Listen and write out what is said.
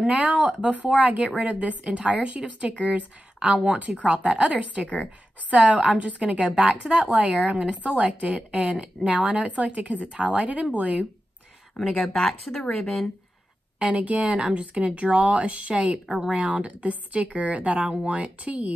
Now, before I get rid of this entire sheet of stickers, I want to crop that other sticker. So I'm just gonna go back to that layer. I'm gonna select it, and now I know it's selected because it's highlighted in blue. I'm gonna go back to the ribbon, and again, I'm just gonna draw a shape around the sticker that I want to use.